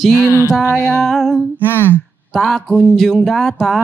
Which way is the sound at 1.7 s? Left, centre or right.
Left.